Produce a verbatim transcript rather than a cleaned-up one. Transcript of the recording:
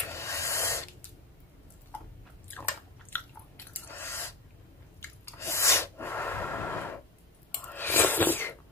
(no speech)